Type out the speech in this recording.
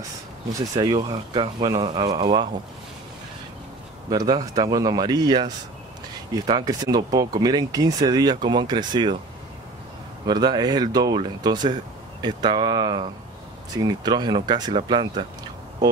No sé si hay hojas acá, bueno, abajo, ¿verdad? Están poniendo amarillas y estaban creciendo poco. Miren 15 días cómo han crecido, ¿verdad? Es el doble. Entonces estaba sin nitrógeno casi la planta.